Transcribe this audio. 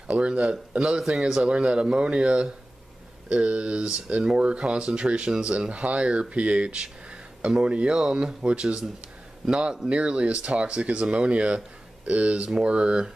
I learned that another thing is I learned that ammonia is in more concentrations and higher pH. Ammonium, which is not nearly as toxic as ammonia, is more